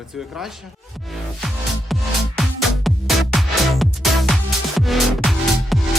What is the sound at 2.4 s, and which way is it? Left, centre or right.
Music, centre.